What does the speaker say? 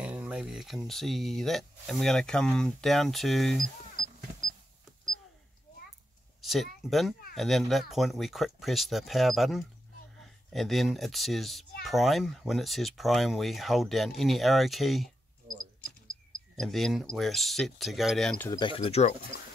And maybe you can see that. And we're going to come down to set bin, and then at that point we quick press the power button, and then it says prime. When it says prime, we hold down any arrow key, and then we're set to go down to the back of the drill.